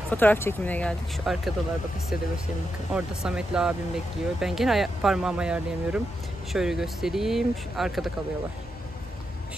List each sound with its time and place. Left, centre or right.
0.1 s speech: centre
2.9 s speech: centre